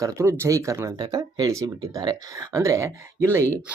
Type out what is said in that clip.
ಜೈ ಕರ್ನಾಟಕ ಹೇಳಿಸಿಬಿಟ್ಟಿದ್ದಾರೆ. ಅಂದರೆ ಇಲ್ಲಿ.